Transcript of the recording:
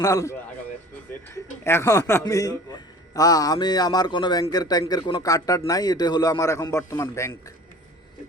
এখন আমি আমার কোনো ব্যাংকের ট্যাঙ্কের কোনো কার্ড টার্ড নাই, এটা হলো আমার এখন বর্তমান ব্যাংক।